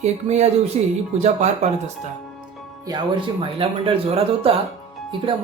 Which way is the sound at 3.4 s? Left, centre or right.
Right.